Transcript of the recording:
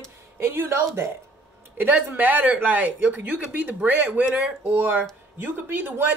And you know that. It doesn't matter. Like, you could be the breadwinner, or you could be the one.